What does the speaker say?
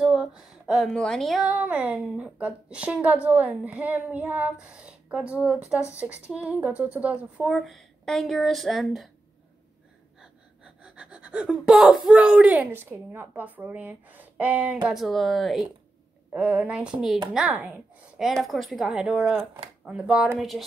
Millennium and Shin Godzilla and him. We have Godzilla 2016, Godzilla 2004, Anguirus, and Buff Rodan. Just kidding, not Buff Rodan. And Godzilla 1989. And of course we got Hedorah on the bottom. It just